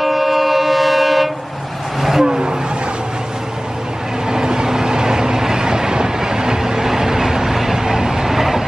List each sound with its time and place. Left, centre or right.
0.0 s vehicle: centre
2.2 s vehicle: centre
4.3 s vehicle: centre